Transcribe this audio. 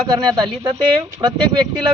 करण्यात आली, तर ते प्रत्येक व्यक्तीला.